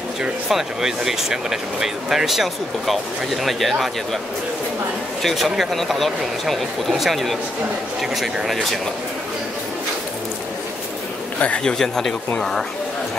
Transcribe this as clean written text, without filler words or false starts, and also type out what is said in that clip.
就是放在什么位置，它可以悬搁在什么位置。但是像素不高，而且正在研发阶段。这个什么时候它能达到这种像我们普通相机的这个水平那就行了。哎呀，又见它这个公园啊！你看。